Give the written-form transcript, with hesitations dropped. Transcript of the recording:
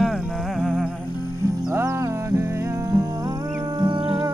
आ गया।